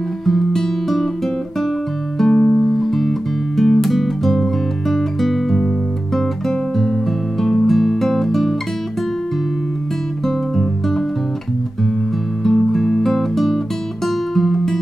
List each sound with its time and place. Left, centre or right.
0.2 s music: centre
2.1 s music: centre
2.4 s music: left
2.7 s guitar: centre
4.8 s music: centre
10.2 s music: centre
12.4 s music: centre